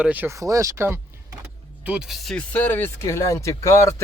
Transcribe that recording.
До речі, флешка. Тут всі сервіски, гляньте, карти.